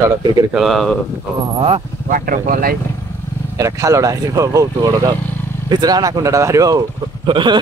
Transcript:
Cricket ଖେଳ ଆଉ। Waterfall. ଏଟା ଖାଲଟା ହେଇଯିବ ବହୁତ ବଡ, ଭିତରେ ଆନାକୋଣ୍ଡାଟା ବାହାରିବ ଆଉ।